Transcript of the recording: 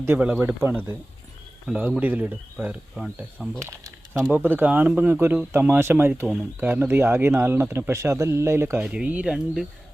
ആദ്യ വിളവെടുപ്പാണിത്. ഉണ്ടോ? അതും കൂടി ഇതിലിട് പയർ കാണട്ടെ. സംഭവം ഇപ്പോൾ ഇത് കാണുമ്പോൾ നിങ്ങൾക്കൊരു തമാശ മാതിരി തോന്നും, കാരണം ഇത് ആകെ നാലെണ്ണത്തിന്. പക്ഷേ അതല്ല അതിലെ കാര്യം. ഈ രണ്ട്